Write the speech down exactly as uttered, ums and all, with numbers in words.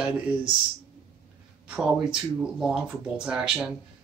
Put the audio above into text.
Is probably too long for bolt action.